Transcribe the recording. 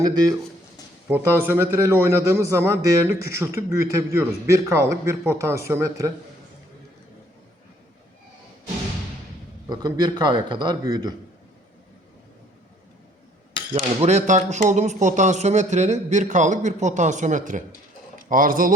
Potansiyometre ile oynadığımız zaman değerini küçültüp büyütebiliyoruz. 1K'lık bir potansiyometre. Bakın 1K'ya kadar büyüdü. Yani buraya takmış olduğumuz potansiyometrenin 1K'lık bir potansiyometre. Arızalı.